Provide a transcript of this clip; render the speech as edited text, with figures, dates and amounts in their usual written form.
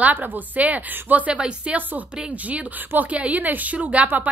Para você, você vai ser surpreendido, porque aí neste lugar, Papai